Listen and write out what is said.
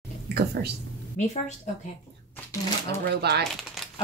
You go first. Me first? Okay. The robot.